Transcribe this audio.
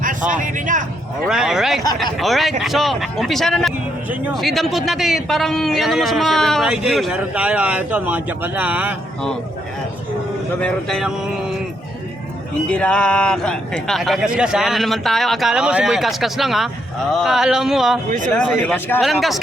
Oh. Sarili niya. Alright. Alright. Alright. So, umpisa na na. Sa inyo. Si dampot natin parang ano mo sa mga Seven Friday, viewers. meron tayo, ito, mga Japan na ha. Oh. Ayan. So meron tayo ng hindi na nagagasgas ha. Ayan na naman tayo. Akala mo si Boy Oh, ayan. Kaskas lang ha. Oo. Akala mo ha. Kailangan Oh, diba? Kaskas, Walang gas.